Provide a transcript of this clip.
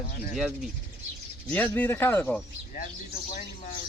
વ્યાજબી વ્યાજબી રખાવે કોક. વ્યાજબી તો કોઈ નહીં મારો.